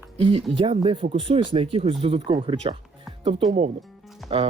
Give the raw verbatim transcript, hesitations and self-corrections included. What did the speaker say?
І я не фокусуюсь на якихось додаткових речах. Тобто, умовно,